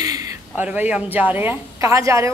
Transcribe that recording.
और भाई हम जा रहे हैं, कहाँ जा रहे हो?